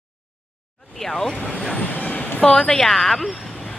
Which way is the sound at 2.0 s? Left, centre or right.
Left.